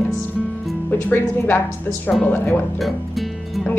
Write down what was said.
Which brings me back to the struggle that I went through. I'm